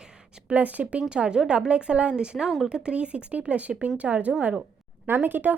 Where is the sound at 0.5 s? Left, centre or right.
Right.